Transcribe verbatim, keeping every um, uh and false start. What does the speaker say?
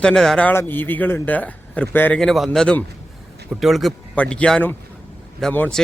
തന്നെ ധാരാളം ഇ വികളുണ്ട്. റിപ്പയറിങ്ങിന് വന്നതും കുട്ടികൾക്ക് പഠിക്കാനും ഡെമോൺസ്ട്രേഷൻ.